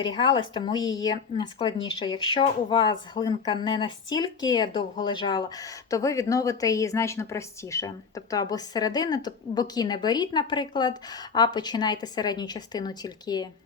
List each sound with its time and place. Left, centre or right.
0.0 s a woman's voice: centre